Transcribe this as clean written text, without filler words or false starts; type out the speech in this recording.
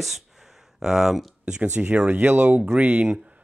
As you can see here, yellow, green,